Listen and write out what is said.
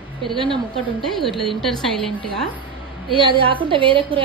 పెరుగన్నం ఒక్కటి ఉంటే ఇగో ఇట్లా తింటారు సైలెంట్గా. ఇక అది కాకుండా వేరే కూర.